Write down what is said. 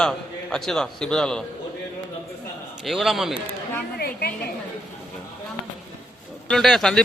వచ్చిరా శిబిరాలలో? ఏ ఊరమ్మా మీది? ఉంటే సందీప్.